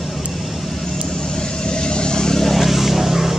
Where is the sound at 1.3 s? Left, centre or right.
Left.